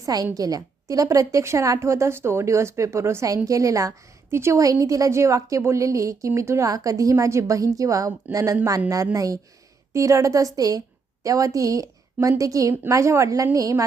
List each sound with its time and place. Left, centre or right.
0.0 s a woman's voice: right
3.2 s a woman's voice: right
4.6 s a woman's voice: right